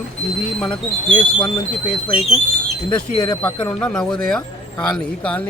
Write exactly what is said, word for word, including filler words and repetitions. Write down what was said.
ఇది మనకు phase one నుంచి ఫేజ్ ఫైవ్కు ఇండస్ట్రీ ఏరియా పక్కన ఉన్న నవోదయ కాలనీ. ఈ కాలనీ.